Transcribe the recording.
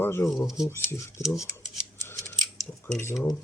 Зважив вагу всіх трьох, показав.